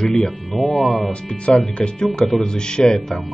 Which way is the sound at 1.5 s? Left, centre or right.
Left.